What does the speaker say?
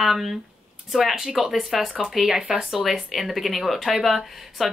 So I actually got this first copy. I first saw this in the beginning of October, so